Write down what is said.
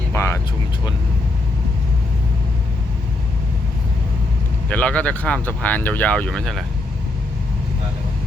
ป่าชุมชน เดี๋ยวเราก็จะข้ามสะพานยาวๆอยู่ไม่ใช่เหรอ อะไรวะ